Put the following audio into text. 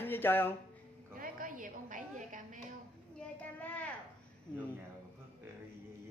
Với chơi không? Nói có dịp ông Bảy về Cà Mau. Về Cà Mau. Vô nhà Phước.